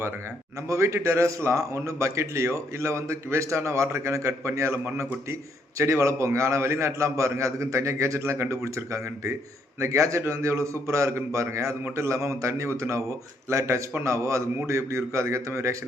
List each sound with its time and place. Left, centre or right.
0.7 s a man's voice: right